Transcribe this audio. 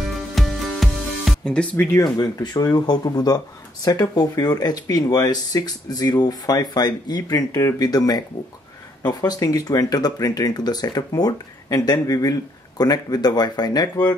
In this video, I'm going to show you how to do the setup of your HP Envy 6055 ePrinter with the MacBook. Now first thing is to enter the printer into the setup mode, and then we will connect with the Wi-Fi network.